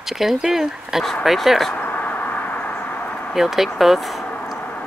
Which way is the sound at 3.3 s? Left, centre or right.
Centre.